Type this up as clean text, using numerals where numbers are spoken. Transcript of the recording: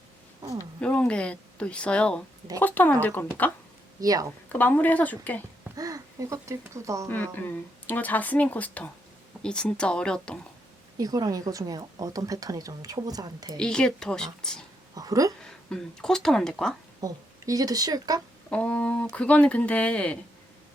요런 게 또 있어요. 네. 코스터 만들 겁니까? 예. 그 마무리해서 줄게. 이것도 예쁘다. 이거 자스민 코스터. 이 진짜 어려웠던 거. 이거랑 이거 중에 어떤 패턴이 좀 초보자한테? 이게 더 쉽지. 아, 그래? 코스터 만들 거야? 어. 이게 더 쉬울까? 그거는 근데.